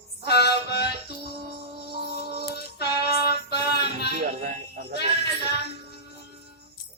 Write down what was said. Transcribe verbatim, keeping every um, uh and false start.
भवतु सब्ब मङ्गलम्.